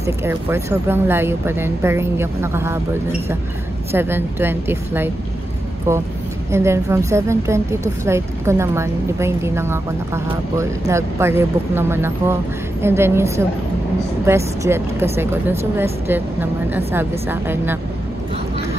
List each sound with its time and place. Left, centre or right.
0.0 s a woman's voice: centre